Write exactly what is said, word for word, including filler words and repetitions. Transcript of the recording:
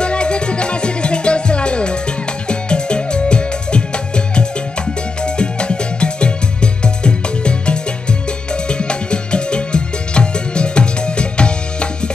Lanjut juga masih disenggol selalu.